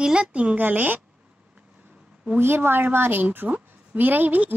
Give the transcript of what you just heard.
சில திங்களே உயிர் வாழ்வார் என்றும் விரைவில்.